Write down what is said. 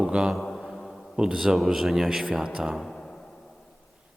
Boga od założenia świata.